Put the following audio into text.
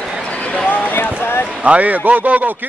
Aí, gol, gol, gol.